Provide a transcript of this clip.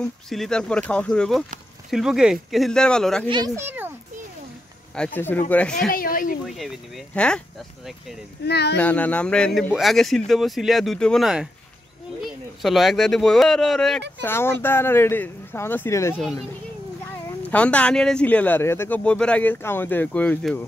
Seely তারপরে খাওয়া শুরু হইব। শিল্প কে কে সিলতে ভালো রাখি। আচ্ছা শুরু করে। হ্যাঁ না না না, আমরা এমনি আগে সিলতে হবো, সিলিয়া ধুতে হবো না। চলো এক দাদি বই রে সামন্তা না রেডি, সামন্তা সিরিয়াল আছে অলরেডি। সামন্তা আনি আনি সিরিয়াল আর এতে বইবের আগে কাম হইতে কই হইতে।